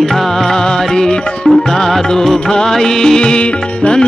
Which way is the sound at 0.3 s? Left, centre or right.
Centre.